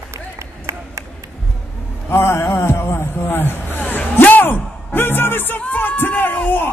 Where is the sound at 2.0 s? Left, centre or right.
Left.